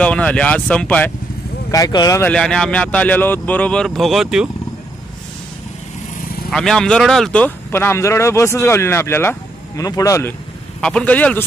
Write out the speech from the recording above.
गावना झाले, आज संप आहे, काय कळणार झाले. आणि आम्ही आता आलेलो आहोत बरोबर भोगावती. आम्ही आमदारवाडा आलतो, पण आमदारवाडा बसच गावली नाही आपल्याला, म्हणून पुढे आलोय. आपण कधी आलतो?